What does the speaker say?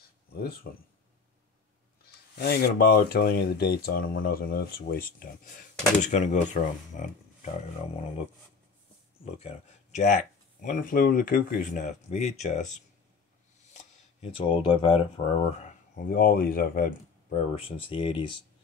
This one. I ain't going to bother telling you the dates on them or nothing. That's a waste of time. I'm just going to go through them. I'm tired. I don't want to look at them. Jack. One Flew Over the Cuckoo's Nest. VHS. It's old. I've had it forever. All these I've had forever since the 80s.